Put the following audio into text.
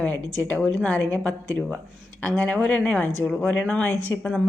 മേടിച്ചിട്ട് ഒരു നാരങ്ങ 10 രൂപ. അങ്ങനെ ഒരെണ്ണേ വാങ്ങിച്ചുള്ളൂ. ഒരെണ്ണം വാങ്ങിച്ച് ഇപ്പം നമ്മൾ.